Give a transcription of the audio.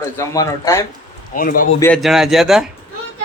જમવાનો ટાઈમ, હું ને બાબુ બે જ જણા જ્યાં હતા.